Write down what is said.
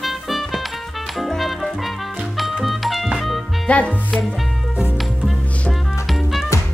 Zad, viens.